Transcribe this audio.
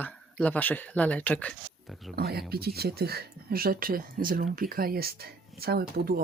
Dla waszych laleczek. O, Tak, żeby się nie jak widzicie, obudziła. tych rzeczy z lumpika jest całe pudło.